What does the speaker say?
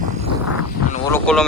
અને ઓલો કોલમ.